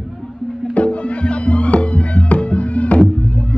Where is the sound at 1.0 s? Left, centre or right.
Left.